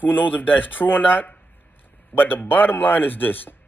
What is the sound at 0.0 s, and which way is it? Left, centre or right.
Speech, left.